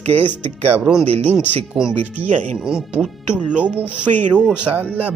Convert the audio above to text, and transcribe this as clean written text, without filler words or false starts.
Que este cabrón de Link se convertía en un puto lobo feroz, a la